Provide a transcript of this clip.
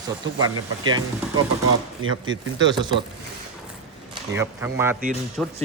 สดทุกวันนะปะแกงก็ประกอบนี่ครับติดปรินเตอร์สดๆนี่ครับทั้งมาตินชุด